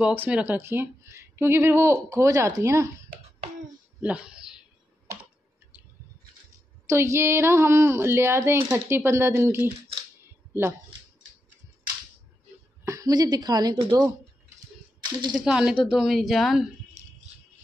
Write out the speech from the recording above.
Box में रख रखी हैं क्योंकि फिर वो खो जाती है ना। ला तो ये ना हम ले आते हैं इकट्ठी 15 दिन की। ला मुझे दिखाने तो दो, मुझे दिखाने तो दो मेरी जान।